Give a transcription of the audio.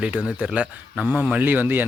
சொல்லிட்டு வந்து தெரில. நம்ம மல்லி வந்து.